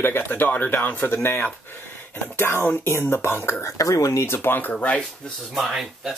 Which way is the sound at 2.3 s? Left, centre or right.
Left.